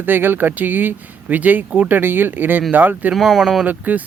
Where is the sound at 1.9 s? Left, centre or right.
Right.